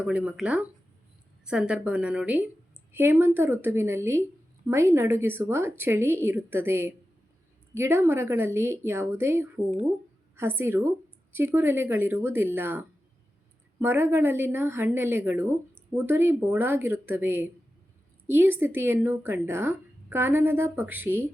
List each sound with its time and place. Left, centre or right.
0.0 s a woman's voice: centre